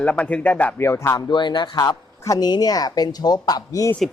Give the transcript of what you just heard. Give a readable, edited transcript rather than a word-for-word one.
และบันทึกได้แบบเรียลไทม์ด้วยนะครับ คันนี้เนี่ยเป็นโช้คปรับ